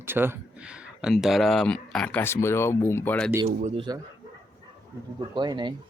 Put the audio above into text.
છે. અંધારા આકાશ બધો બૂમ પડે દે એવું બધું છે. બીજું તો કોઈ નહીં.